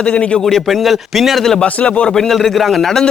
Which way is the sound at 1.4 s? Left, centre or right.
Centre.